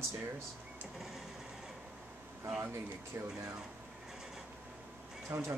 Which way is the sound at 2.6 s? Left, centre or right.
Right.